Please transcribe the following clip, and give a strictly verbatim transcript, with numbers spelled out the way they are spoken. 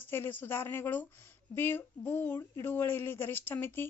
ವ್ಯವಸ್ಥೆಯಲ್ಲಿ ಸುಧಾರಣೆಗಳು, ಬಿ ಭೂ ಹಿಡುವಳಿಯಲ್ಲಿ ಗರಿಷ್ಠ ಮಿತಿ.